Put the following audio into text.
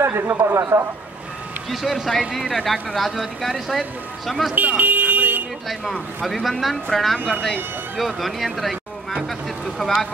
झिक्नु पर्ला सर। किशोर साईजी र डाक्टर राजु अधिकारी सहित समस्त हाम्रो युनिटलाई म अभिवन्दन प्रणाम गर्दै यो ध्वनि यन्त्रमा कश्चित दुःख।